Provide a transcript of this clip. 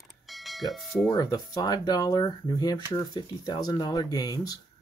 Got 4 of the $5 New Hampshire $50,000 games.